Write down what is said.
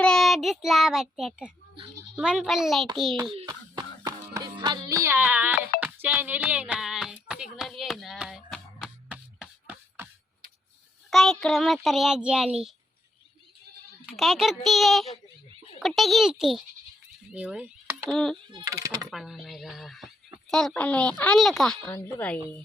दिसला आवाज त्यात बंद पडलाय टीव्ही. हल्ली आहे, चॅनेल येईनाय, सिग्नल येईनाय. काय इकडं म्हातारी आजी आली. काय करते गे? कुठे गेलती? मी होय? सरपण आणायला. सरपण होय. आणलं का? आणलं बाई.